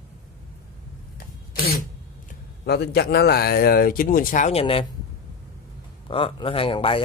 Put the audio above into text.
Nó tính chất nó là 9 Win 6 nha anh em. Đó, nó 2300.